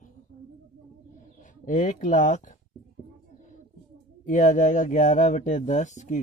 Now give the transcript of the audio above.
1 लाख ये आ जाएगा 11/10 की।